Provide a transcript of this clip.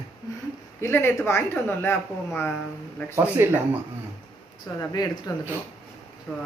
இல்லை, நேற்று வாங்கிட்டு வந்தோம்ல, அப்போது லக்ஷ்மி பர்ஸ் இல்லை. ஆமாம். ஸோ அதை அப்படியே எடுத்துகிட்டு வந்துட்டோம். ஸோ.